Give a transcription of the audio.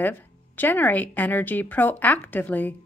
Generate energy proactively.